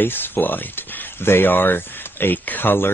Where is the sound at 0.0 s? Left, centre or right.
Left.